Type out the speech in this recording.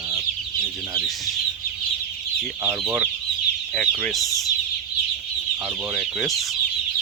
এই যে নারিশ কি আরবর অ্যাক্রেস, আরবর অ্যাক্রেস।